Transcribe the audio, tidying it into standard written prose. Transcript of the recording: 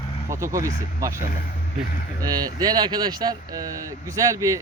Fotokopisi maşallah. Değerli arkadaşlar, güzel bir